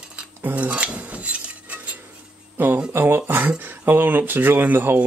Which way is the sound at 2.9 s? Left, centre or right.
Right.